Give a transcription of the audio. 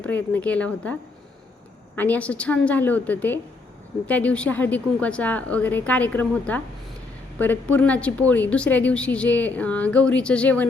प्रयत्न केला होता आणि असं छान झालं होतं ते. त्या दिवशी हळदी कुंकवाचा वगैरे कार्यक्रम होता. परत पुरणाची पोळी, दुसऱ्या दिवशी जे गौरीचं जेवण.